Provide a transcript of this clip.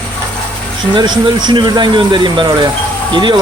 Şunları üçünü birden göndereyim ben oraya. Geliyor.